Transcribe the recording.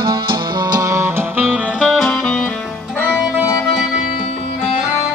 (no speech)